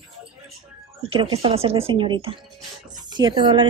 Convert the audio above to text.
Y creo que esta va a ser de señorita. $7.